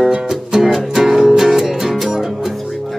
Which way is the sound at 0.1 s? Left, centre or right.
Centre.